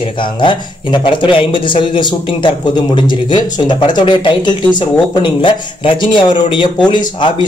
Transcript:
இருக்காங்க. இந்த படத்துடைய 50% ஷூட்டிங் தற்போது முடிஞ்சிருக்கு. ஸோ இந்த படத்துடைய டைட்டில் டீசர் ஓப்பனிங்ல ரஜினி அவருடைய போலீஸ் ஆபீஸ்.